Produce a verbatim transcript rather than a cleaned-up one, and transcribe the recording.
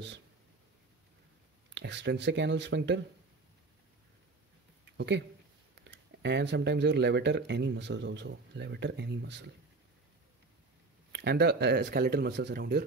Extrinsic anal sphincter, okay, and sometimes your levator ani muscles also, levator ani muscle, and the uh, skeletal muscles around your.